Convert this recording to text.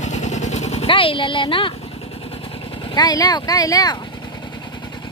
ใกล้แล้วแหละเนาะ ใกล้แล้วใกล้แล้ว